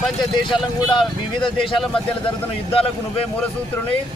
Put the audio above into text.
ప్రపంచ దేశాలను కూడా వివిధ దేశాల మధ్యలో జరుగుతున్న యుద్ధాలకు నువ్వే మూలసూత్రుని.